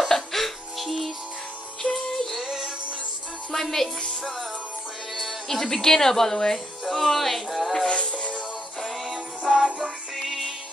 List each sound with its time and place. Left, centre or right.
0.1 s music: centre
2.3 s music: centre
5.5 s a woman's voice: centre
6.9 s music: centre
7.8 s music: left
9.5 s music: centre
10.1 s music: centre